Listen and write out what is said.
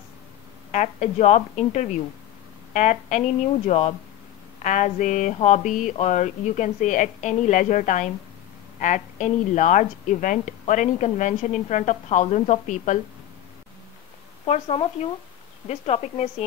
At a job interview, at any new job, as a hobby, or you can say at any leisure time, at any large event or any convention in front of thousands of people. For some of you, this topic may seem